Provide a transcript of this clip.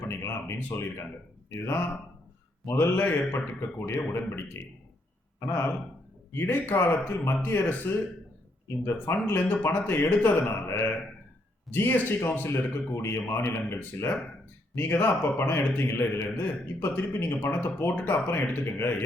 பண்ணிக்கலாம் அப்படின்னு சொல்லியிருக்காங்க. இதுதான் முதல்ல ஏற்பட்டிருக்கக்கூடிய உடன்படிக்கை. ஆனால் இடைக்காலத்தில் மத்திய அரசு இந்த ஃபண்ட்லேருந்து பணத்தை எடுத்ததுனால ஜிஎஸ்டி கவுன்சில் இருக்கக்கூடிய மாநிலங்கள் சில, நீங்கள் தான் அப்போ பணம் எடுத்தீங்கல்ல இதுலேருந்து, இப்போ திருப்பி நீங்கள் பணத்தை போட்டுட்டு அப்புறம் எடுத்துக்கோங்க.